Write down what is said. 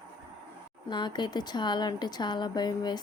నాకైతే చాలా అంటే చాలా భయం వేస్తుంది.